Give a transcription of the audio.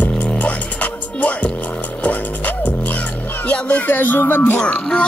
Я выхожу во двор.